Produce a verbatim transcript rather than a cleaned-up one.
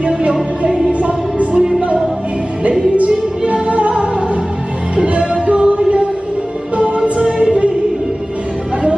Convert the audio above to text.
有勇氣反悔不已，你專一，兩個人多擠迫。